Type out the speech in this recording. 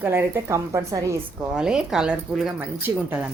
Colour అయితే compulsory వేసుకోవాలి, కలర్ఫుల్గా మంచిగా ఉంటుంది.